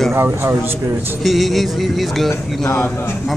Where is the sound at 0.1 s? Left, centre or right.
Right.